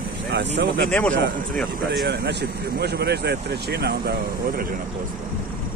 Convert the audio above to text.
Mi ne možemo funkcionirati drugačije. Znači, možemo reći da je trećina onda odrađena posla.